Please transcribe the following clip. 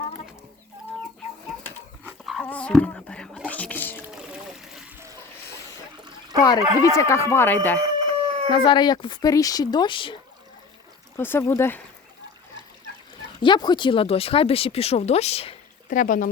Сюди наберемо водички ще. Парить, дивіться, яка хмара йде. На зараз як вперіщить дощ, то все буде. Я б хотіла дощ, хай би ще пішов дощ. Треба нам.